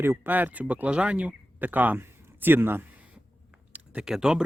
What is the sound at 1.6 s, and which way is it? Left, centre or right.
Speech, right.